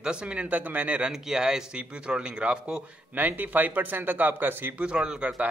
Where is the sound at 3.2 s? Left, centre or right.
Right.